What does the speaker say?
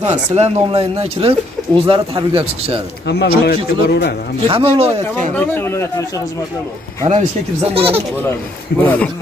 Sizlar nomlaringdan kirib, o'zlari tabriklab chiqishadi. Hamma viloyatga boraveradi. Hamma viloyatga. Hamma viloyat bo'yicha xizmatlar bor. Mana ishga kirsam bo'ladimi? Bo'ladi. Bo'ladi.